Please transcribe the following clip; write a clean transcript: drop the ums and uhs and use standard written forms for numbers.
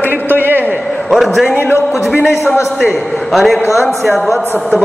तकलीफ तो ये है। और जैनी लोग कुछ भी नहीं समझते। अनेकांत स्यादवाद सप्त।